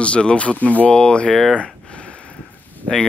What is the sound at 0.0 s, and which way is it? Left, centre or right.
Speech, left.